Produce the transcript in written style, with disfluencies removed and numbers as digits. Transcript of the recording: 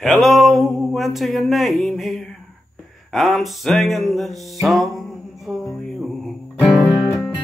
Hello, enter your name here. I'm singing this song for you.